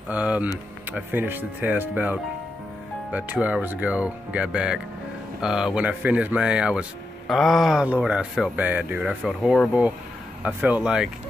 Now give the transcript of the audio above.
I finished the test about 2 hours ago, got back. When I finished, man, I was, oh Lord, I felt bad, dude. I felt horrible. I felt like